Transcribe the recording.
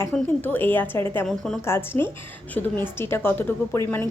এখন কিন্তু এই আচারে তেমন কোনো কাজ নেই, শুধু মিষ্টিটা কতটুকু পরিমাণে।